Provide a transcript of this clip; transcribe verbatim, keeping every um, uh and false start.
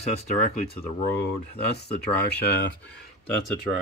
Access directly to the road. That's the drive shaft. That's a drive.